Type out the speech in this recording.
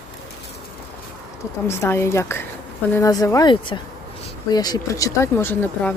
Хто там знає, як вони називаються, бо я ще й прочитати можу неправильно.